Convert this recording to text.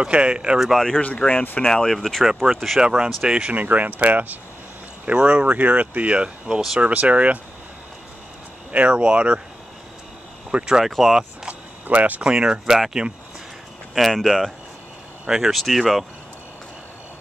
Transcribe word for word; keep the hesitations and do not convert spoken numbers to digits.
Okay, everybody, here's the grand finale of the trip. We're at the Chevron station in Grants Pass. Okay, we're over here at the uh, little service area. Air, water, quick dry cloth, glass cleaner, vacuum, and uh, right here, Steve-O.